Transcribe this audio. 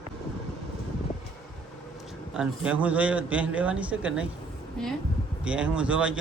અને ભેહું જોઈએ તો ભેંસ લેવાની છે કે નહીં? હે? ભેહું જોવા.